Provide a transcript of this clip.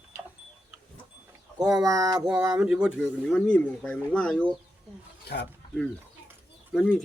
ก็ว่าเพราะว่ามันสิบ่ถือนี่มันมีหม่องไปหม่องมาอยู่ ครับ มันมี